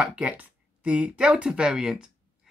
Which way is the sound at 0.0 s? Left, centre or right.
Right.